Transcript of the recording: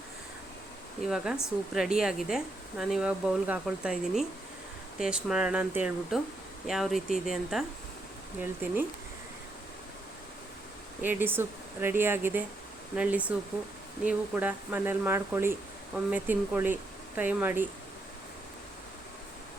ಇವಾಗ ಸೂಪ್ ರೆಡಿಯಾಗಿದೆ. ನಾನು ಇವಾಗ ಬೌಲ್ಗೆ ಹಾಕ್ಕೊಳ್ತಾ ಇದ್ದೀನಿ. ಟೇಸ್ಟ್ ಮಾಡೋಣ ಅಂತ ಹೇಳ್ಬಿಟ್ಟು ಯಾವ ರೀತಿ ಇದೆ ಅಂತ ಹೇಳ್ತೀನಿ. ಏಡಿ ಸೂಪ್ ರೆಡಿಯಾಗಿದೆ, ನಳ್ಳಿ ಸೂಪು. ನೀವು ಕೂಡ ಮನೇಲಿ ಮಾಡ್ಕೊಳ್ಳಿ, ಒಮ್ಮೆ ತಿನ್ಕೊಳ್ಳಿ, ಟ್ರೈ ಮಾಡಿ.